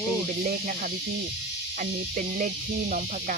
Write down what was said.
ตีเป็นเลขนะคะพี่ๆอันนี้เป็นเลขที่น้องพกา